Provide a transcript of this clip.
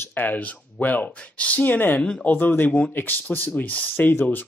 as well. CNN, although they won't explicitly say those